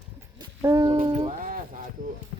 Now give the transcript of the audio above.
สาธุ